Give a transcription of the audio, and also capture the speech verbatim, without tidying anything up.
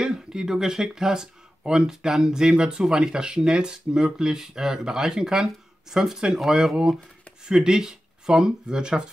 Die du geschickt hast. Und dann sehen wir zu, wann ich das schnellstmöglich äh, überreichen kann. fünfzehn Euro für dich vom Wirtschafts-